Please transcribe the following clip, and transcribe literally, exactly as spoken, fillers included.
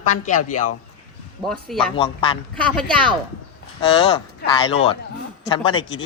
ปั้นแก้วเดียว บอเสีย บักม่วงปั้น ข้าพเจ้า เออ ตายโหลด ฉันว่าได้กิน